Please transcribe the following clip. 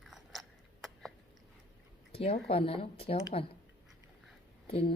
เคี้ยวก่อนนะลูกเคี้ยวก่อน เก่ง